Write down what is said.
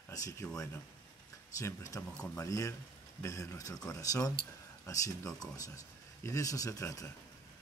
Así que bueno, siempre estamos con Mariel desde nuestro corazón haciendo cosas. Y de eso se trata.